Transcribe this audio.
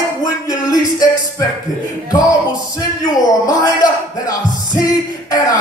When you least expect it, God will send you a reminder that I see and I